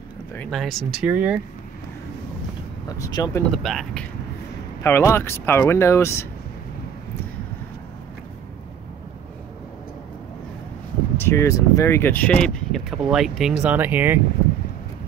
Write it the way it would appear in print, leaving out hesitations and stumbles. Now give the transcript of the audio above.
A very nice interior. Let's jump into the back. Power locks, power windows. Interior's in very good shape. You get a couple light dings on it here.